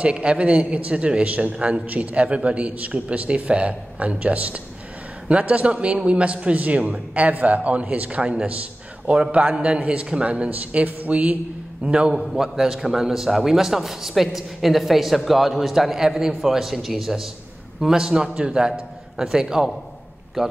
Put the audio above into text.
Take everything into consideration and treat everybody scrupulously fair and just. And that does not mean we must presume ever on his kindness or abandon his commandments if we know what those commandments are. We must not spit in the face of God who has done everything for us in Jesus. We must not do that and think, oh, God